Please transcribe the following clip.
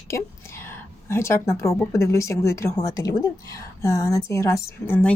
Хоча б на пробу, подивлюся, як будуть реагувати люди. На цей раз.